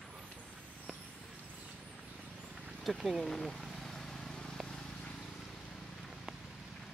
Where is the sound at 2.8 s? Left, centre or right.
Centre.